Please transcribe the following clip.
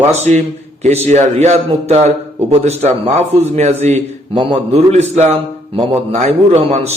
Wasim, cashier Riyad মুক্তার, উপদেষ্টা মাহফুজ মিয়াজি, মোহাম্মদ নুরুল ইসলাম, মোহাম্মদ নাইমুর রহমান।